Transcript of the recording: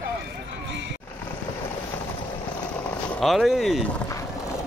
Allez.